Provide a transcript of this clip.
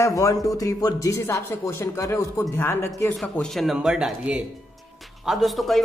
1 2 3 4 जिस हिसाब से क्वेश्चन कर रहे हो उसको ध्यान रखिए, उसका क्वेश्चन नंबर डालिए। अब दोस्तों कई